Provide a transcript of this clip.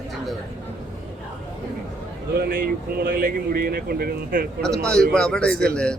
അതുപോലെ തന്നെ ഈ ഉപ്പുമുളകിലേക്ക് മുടിയനെ കൊണ്ടുവരുന്ന അതിപ്പോ അവിടെ ഇതല്ലേ.